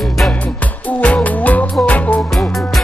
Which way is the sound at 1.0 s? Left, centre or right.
Left.